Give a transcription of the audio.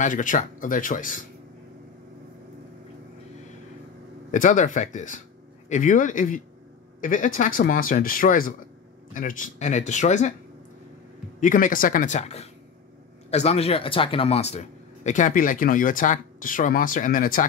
Magic or trap of their choice. Its other effect is, if it attacks a monster and destroys it, and it destroys it, you can make a second attack. As long as you're attacking a monster. It can't be like, you know, you attack, destroy a monster, and then attack.